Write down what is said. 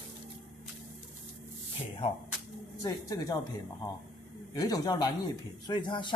撇哈，这个叫撇嘛哈，有一种叫兰叶撇，所以它下。